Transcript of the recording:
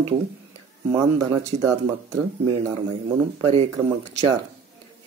मानधनाची दाद मात्र मिळणार नाही. म्हणून पर्याय क्रमांक 4.